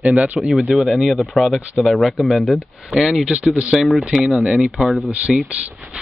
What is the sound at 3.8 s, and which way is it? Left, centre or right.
Speech, centre.